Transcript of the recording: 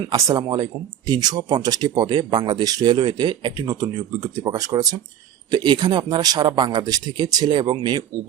আসসালামু আলাইকুম। 350টি পদে বাংলাদেশ রেলওয়েতে একটি নতুন নিয়োগ বিজ্ঞপ্তি প্রকাশ করেছে। তো এখানে আপনারা সারা বাংলাদেশ থেকে ছেলে এবং মেয়ে।